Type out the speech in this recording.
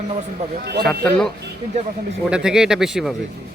57% পাবে। 57। 3-4% বেশি। ওটা থেকে এটা বেশি পাবে।